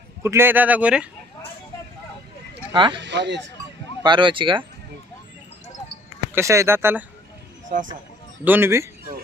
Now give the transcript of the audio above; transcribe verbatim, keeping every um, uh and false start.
कुठले आहे दादा गोरे? हा, पारवाची का? कशा आहे दाताला? दोन्ही बी.